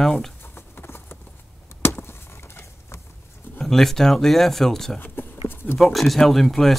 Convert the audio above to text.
Out and lift out the air filter. The box is held in place